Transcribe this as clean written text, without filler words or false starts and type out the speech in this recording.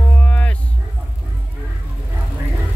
Wes.